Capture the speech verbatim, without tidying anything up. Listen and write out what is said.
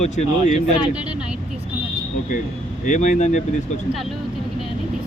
వచ్చిర్రు, ఏం జరిగింది? సాటర్డే నైట్ తీసుకొని వచ్చాను. ఓకే, ఏమైందని చెప్పి తీసుకొచ్చింది? కళ్ళు తిరిగినాయని.